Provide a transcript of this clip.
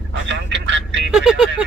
เอาสองเข็มขัดตีไปเลย